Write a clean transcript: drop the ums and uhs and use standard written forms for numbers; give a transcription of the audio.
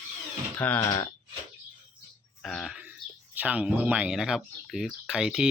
ถ้า ช่างมือใหม่นะครับ หรือใครที่